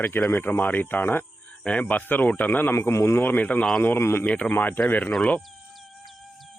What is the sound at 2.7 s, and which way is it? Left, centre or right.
Speech, left.